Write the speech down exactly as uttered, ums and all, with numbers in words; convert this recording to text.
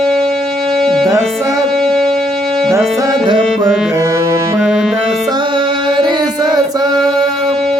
ध सा ध सा ध प ग प ध सा रे सा सा.